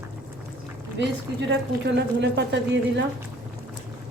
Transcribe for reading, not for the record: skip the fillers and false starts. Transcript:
বেশ কিছুটা কুচনো ধনে পাতা দিয়ে দিলাম।